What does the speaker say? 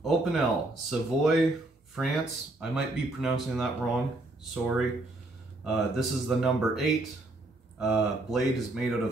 Opinel, Savoie, France. I might be pronouncing that wrong. Sorry. This is the number 8. Blade is made out of